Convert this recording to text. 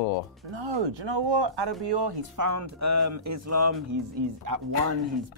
No, do you know what? Adebayor, he's found Islam. He's at one. He's